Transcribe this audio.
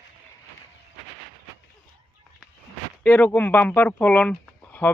এরকম বাম্পার ফলন হবে।